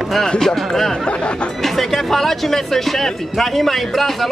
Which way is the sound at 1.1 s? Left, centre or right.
Left.